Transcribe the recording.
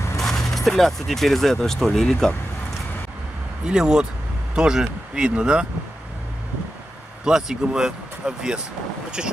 Стреляться теперь из этого, что ли, или как? Или вот, тоже видно, да? Пластиковый обвес. Ну, чуть-чуть.